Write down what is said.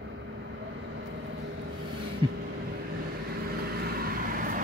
(no speech)